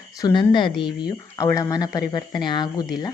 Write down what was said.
ಸುನಂದಾದೇವಿಯು ಅವಳ ಮನ ಪರಿವರ್ತನೆ ಆಗುವುದಿಲ್ಲ.